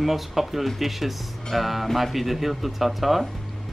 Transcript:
Most popular dishes might be the Hiltl Tartare.